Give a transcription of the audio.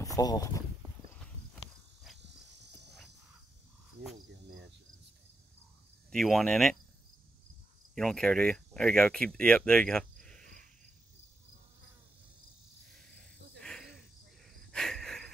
Fall. You don't get on the edge of this. Do you want in it? You don't care, do you? There you go. Keep. Yep, there you go.